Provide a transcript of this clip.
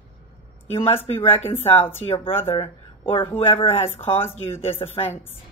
You must be reconciled to your brother or whoever has caused you this offense.